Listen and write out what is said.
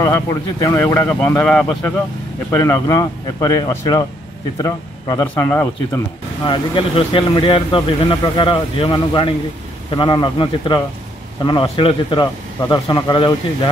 ପ୍ରଭାବ ପଡ଼ୁଛି। ତେଣୁ ଏଗୁଡ଼ାକ ବନ୍ଦ ହେବା ଆବଶ୍ୟକ। ଏପରି ନଗ୍ନ, ଏପରି ଅଶ୍ଳୀଳ ଚିତ୍ର ପ୍ରଦର୍ଶନ ହେବା ଉଚିତ ନୁହେଁ। ଆଜିକାଲି ସୋସିଆଲ ମିଡ଼ିଆରେ ତ ବିଭିନ୍ନ ପ୍ରକାର ଝିଅମାନଙ୍କୁ ଆଣିକି ସେମାନଙ୍କ ନଗ୍ନ ଚିତ୍ର, ସେମାନଙ୍କ ଅଶ୍ଳୀଳ ଚିତ୍ର ପ୍ରଦର୍ଶନ କରାଯାଉଛି, ଯାହା।